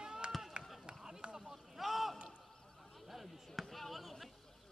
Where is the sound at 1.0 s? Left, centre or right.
Centre.